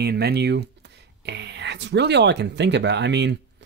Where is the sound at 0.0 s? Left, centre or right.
Right.